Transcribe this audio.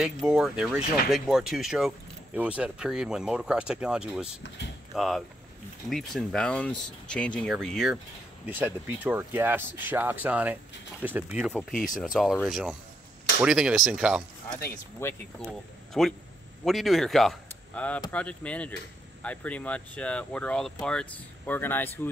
Big bore, the original big bore two-stroke. It was at a period when motocross technology was leaps and bounds, changing every year. This had the Btorque gas shocks on it. Just a beautiful piece, and it's all original. What do you think of this thing, Kyle? I think it's wicked cool. So what do you do here, Kyle? Project manager. I pretty much order all the parts, organize who's